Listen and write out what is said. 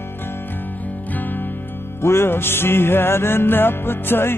Well, she had an appetite.